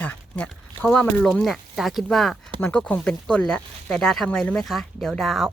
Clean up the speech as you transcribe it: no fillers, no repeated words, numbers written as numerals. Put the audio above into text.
ค่ะเนี่ยเพราะว่ามันล้มเนี่ยดาคิดว่ามันก็คงเป็นต้นแล้ว แต่ดาทำไงรู้ไหมคะ เดี๋ยวดาเอา